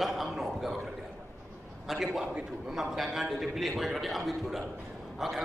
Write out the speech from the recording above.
UMNO pegawai kerajaan. Ha, dia buat begitu. Memang perangai dia, dia pilih pegawai kerajaan begitu dah. Ha, kalau